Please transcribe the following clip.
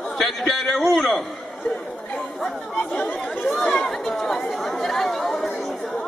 C'è di piede uno.